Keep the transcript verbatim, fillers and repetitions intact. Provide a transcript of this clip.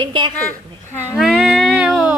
ล่นแก้เขิน ว้าว